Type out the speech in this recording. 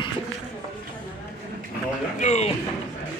No.